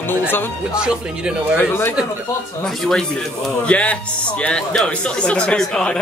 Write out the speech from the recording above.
Normal summon? With shuffling, you don't know where it is. You wasted it. Yes, yeah. No, it's not too bad.